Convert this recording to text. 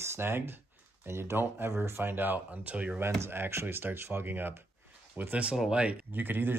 Snagged, and you don't ever find out until your lens actually starts fogging up. With this little light, you could either